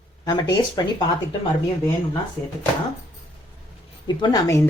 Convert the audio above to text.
நம்ம டேஸ்ட் பண்ணி பார்த்துக்கிட்டு மறுபடியும் வேணும்னா சேர்த்துக்கலாம். இப்போ நம்ம இந்த